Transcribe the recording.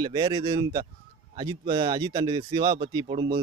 இல்லை வேறு எதுவும் அஜித் அண்ட் சிவா பற்றி போடும்போது.